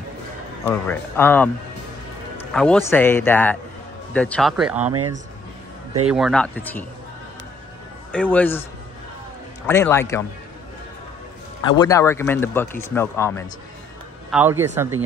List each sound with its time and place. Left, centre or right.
0.7 s speech: centre
2.3 s music: centre
2.9 s a man's voice: centre
4.9 s speech: right
6.0 s speech: centre
8.1 s speech: centre
9.7 s a man's voice: centre
11.6 s a man's voice: centre
14.3 s speech: centre